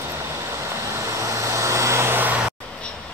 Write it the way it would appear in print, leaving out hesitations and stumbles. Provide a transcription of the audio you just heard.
(no speech)